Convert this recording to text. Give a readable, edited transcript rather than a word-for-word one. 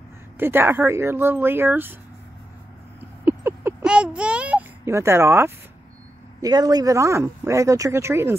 Did that hurt your little ears? You want that off? You got to leave it on. We got to go trick-or-treating.